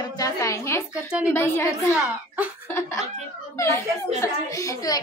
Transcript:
से आए हैं। बसकरचा नहीं, भैया। बसकरचा।